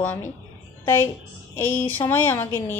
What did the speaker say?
আমি, তাই এই সময় আমাকে নিয়ে।